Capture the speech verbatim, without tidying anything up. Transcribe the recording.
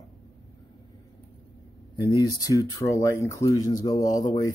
And these two trolleite inclusions go all the way